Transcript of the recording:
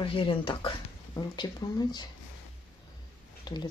Проверим так. Руки помыть.